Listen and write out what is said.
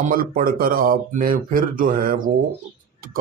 अमल पढ़कर आपने फिर जो है वो।